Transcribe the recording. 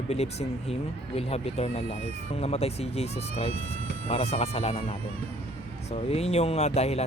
Believes in Him will have eternal life. Nung namatay si Jesus Christ para sa kasalanan natin. So, yun yung dahilan.